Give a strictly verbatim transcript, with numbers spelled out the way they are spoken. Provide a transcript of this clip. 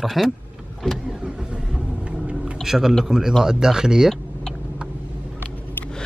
الرحيم. شغل لكم الإضاءة الداخلية.